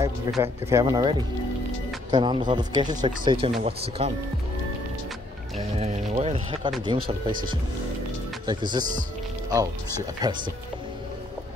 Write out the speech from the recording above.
If you haven't already, turn on the notifications so you can stay tuned on what's to come. And where the heck are the games for the PlayStation? Like, is this... Oh, shoot, I pressed it.